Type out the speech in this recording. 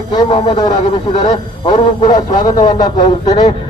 K Mohammed ಅವರು ಆಗಮಿಸಿದ್ದಾರೆ. ಅವರಿಗೂ ಕೂಡ ಸ್ವಾಗತವನ್ನ ಕೋರುತ್ತೇನೆ.